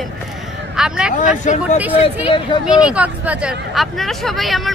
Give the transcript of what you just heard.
আমরা এখন আজকে ঘুরতে এসেছি মিনি কক্সবাজার। আপনারা সবাই আমার